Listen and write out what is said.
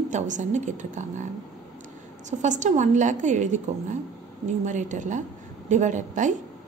தௌசண்ட்னு கேட்டிருக்காங்க. So first 1 லேக்கை எழுதிக்கோங்க நியூமரேட்டரில், டிவைடட் பை.